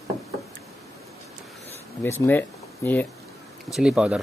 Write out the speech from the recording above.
अब इसमें ये चिली पाउडर।